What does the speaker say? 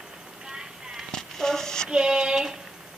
Okay.